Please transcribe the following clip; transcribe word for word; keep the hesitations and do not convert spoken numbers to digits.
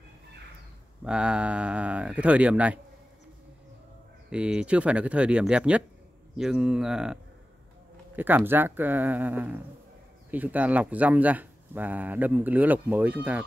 Và cái thời điểm này thì chưa phải là cái thời điểm đẹp nhất, nhưng cái cảm giác khi chúng ta lọc răm ra và đâm cái lứa lộc mới, chúng ta.